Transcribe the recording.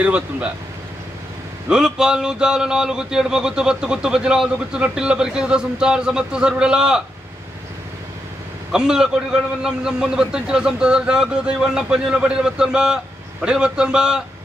20 ನೂಲು ಪಾಲು ಜಾಲು ನಾಲು ಗುತ್ತಿ ಎಡಮ ಗುತ್ತು ಬತ್ತು ಗುತ್ತು ಬಜ್ರಾಲು ಗುತ್ತು ನಟ್ಟಿಲ್ಲ ಪರಿಕಿರದ ಸಂಸಾರ ಸಮತ್ತ ಸರ್ವಿಡಲ ಕಮ್ಮಲ ಕೊಡಿಗಳು ನಮ್ಮನ್ನು ಬತ್ತಂಚಿನ ಸಂತದ ಜಾಗೃತ ಇವಣ್ಣ ಪಂಜಿನ ಪಡಿರ ಬತ್ತನ್ಬ ಪಡಿರ ಬತ್ತನ್ಬ.